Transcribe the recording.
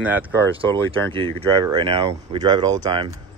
That the car is totally turnkey. You could drive it right now. We drive it all the time.